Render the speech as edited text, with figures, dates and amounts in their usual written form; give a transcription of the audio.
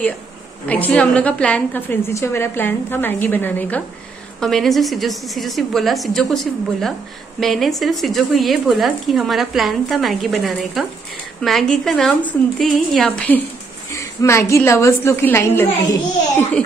Actually हम लोग का प्लान था, फ्रेंड्स मेरा प्लान था मैगी बनाने का, और मैंने सिर्फ सिजो को सिर्फ बोला, मैंने सिर्फ सिजो को ये बोला कि हमारा प्लान था मैगी बनाने का। मैगी का नाम सुनते ही यहाँ पे मैगी लवर्स लोग की लाइन लग गई।